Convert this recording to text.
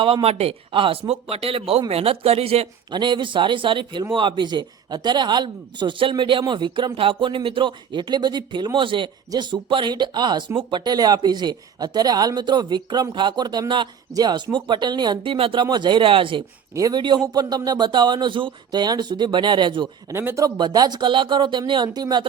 માટે આ હસમુખ પટેલે બહુ મહેનત કરી છે અને એવી સારી સારી ફિલ્મો આપી છે. અત્યારે હાલ સોશિયલ મીડિયામાં વિક્રમ ઠાકોરની મિત્રો એટલી બધી ફિલ્મો છે જે સુપરહિટ આ હસમુખ પટેલે આપી છે. અત્યારે હાલ મિત્રો વિક્રમ ઠાકોર તેમના જે હસમુખ પટેલની અંતિમ યાત્રામાં જઈ રહ્યા છે, એ વિડીયો હું પણ તમને બતાવવાનો છું, તો એન્ડ સુધી બન્યા રહેજો. અને મિત્રો, બધા જ કલાકારો તેમની અંતિમ યાત્રા.